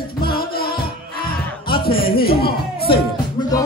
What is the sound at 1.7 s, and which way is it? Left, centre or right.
Music, left.